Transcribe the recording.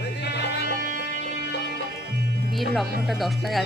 বিয়ের লগ্নটা 10টায়।